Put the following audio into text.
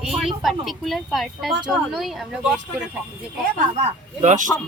এই পার্টিকুলার পার্টটার জন্যই আমরা ওয়েট করে থাকি যে কখন 10।